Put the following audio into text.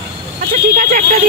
আচ্ছা ঠিক আছে, একটা।